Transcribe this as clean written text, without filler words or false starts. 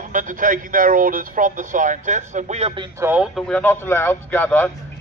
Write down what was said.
Government are taking their orders from the scientists, and we have been told that we are not allowed to gather.